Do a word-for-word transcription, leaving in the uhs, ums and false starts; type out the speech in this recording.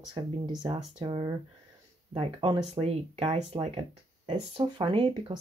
Have been disaster. Like honestly, guys, like it's so funny because